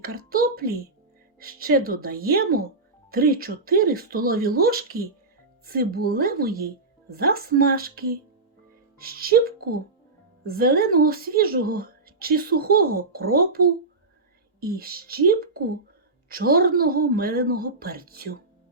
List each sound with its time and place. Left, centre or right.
0.0 s speech: right